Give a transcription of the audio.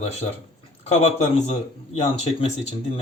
Arkadaşlar, kabaklarımızı yan çekmesi için.